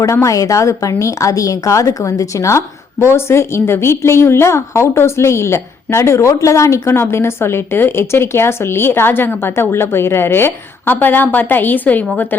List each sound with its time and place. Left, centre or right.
0.0 s a woman's voice: left